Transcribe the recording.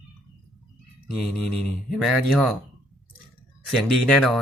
นี่นี่นี่นี่เห็นไหมยี่ห้อ เสียงดีแน่นอน